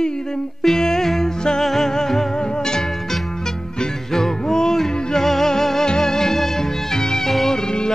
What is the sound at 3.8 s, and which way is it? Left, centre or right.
Music, centre.